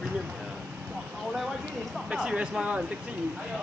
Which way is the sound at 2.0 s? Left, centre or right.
Centre.